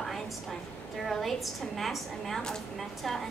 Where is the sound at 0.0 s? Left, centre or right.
Centre.